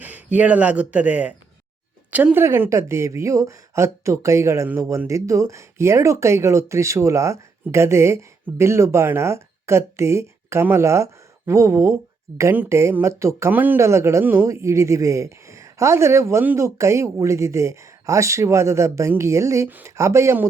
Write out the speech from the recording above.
ಹೇಳಲಾಗುತ್ತದೆ. ಚಂದ್ರಘಂಟ ದೇವಿಯು 10 ಕೈಗಳನ್ನು ಹೊಂದಿದ್ದು, 2 ಕೈಗಳು ತ್ರಿಶೂಲ, ಗದೆ, ಬಿಲ್ಲುಬಾಣ, ಕತ್ತಿ, ಕಮಲ ಹೂವು, ಗಂಟೆ ಮತ್ತು ಕಮಂಡಲಗಳನ್ನು ಹಿಡಿದಿವೆ. ಆದರೆ ಒಂದು ಕೈ ಉಳಿದಿದೆ. ಆಶೀರ್ವಾದದ ಭಂಗಿಯಲ್ಲಿ ಅಭಯ.